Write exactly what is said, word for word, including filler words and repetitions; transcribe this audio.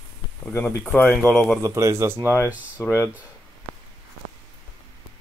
We're gonna be crying all over the place. That's nice, red.